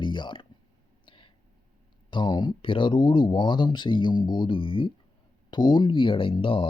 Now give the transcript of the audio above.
தாம் பிறரோடு வாதம் செய்யும்போது தோல்வியடைந்தால்.